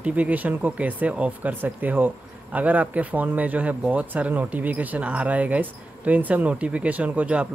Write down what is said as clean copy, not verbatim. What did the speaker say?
Notification को कैसे of कर सकते हो। अगर आपके फ़ोन में जो है बहुत सारे नोटिफिकेशन आ रहा है गाइस, तो इन सब नोटिफिकेशन को जो आप